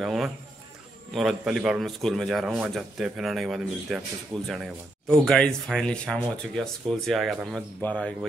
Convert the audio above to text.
हूँ और आज पहली बार मैं स्कूल में जा रहा हूँ। आज जाते हैं, फिर आने के बाद मिलते हैं आपसे स्कूल से आने के बाद। तो गाइज फाइनली शाम हो चुकी है, स्कूल से आ गया था मैं 12-1 बजे।